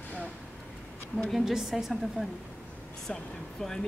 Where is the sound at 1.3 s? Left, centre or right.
Centre.